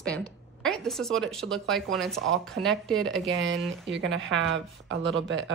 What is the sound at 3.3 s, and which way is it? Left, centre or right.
Speech, right.